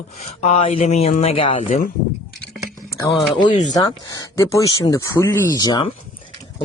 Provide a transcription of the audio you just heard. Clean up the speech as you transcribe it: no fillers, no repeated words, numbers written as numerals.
Ailemin yanına geldim. O yüzden depoyu şimdi fullleyeceğim.